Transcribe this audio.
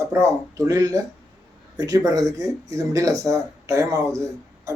அப்புறம் தொழிலில் வெற்றி பெறதுக்கு இது முடியல சார், டைம் ஆகுது.